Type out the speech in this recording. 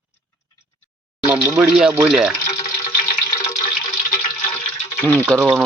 બબડિયા બોલ્યા. શું કરવાનું?